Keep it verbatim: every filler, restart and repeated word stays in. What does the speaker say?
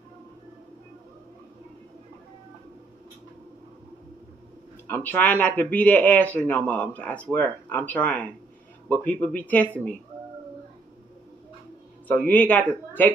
I'm trying not to be that Ashley no more. I swear, I'm trying. But people be testing me. So you ain't got to take